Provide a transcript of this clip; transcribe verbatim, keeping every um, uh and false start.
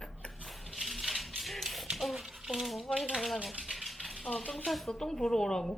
어, 어, 빨리 달라고. 어, 똥 쌌어. 똥 보러 오라고.